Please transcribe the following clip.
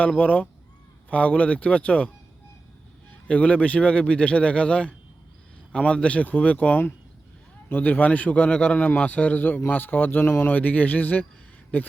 বড় ফাগুলো দেখতে পাচ্ছ, এগুলো বেশিরভাগই বিদেশে দেখা যায়, আমাদের দেশে খুবই কম। নদীর পানি শুকানোর কারণে মাছ খাওয়ার জন্য মনে হয় এদিকে এসেছে। দেখতে।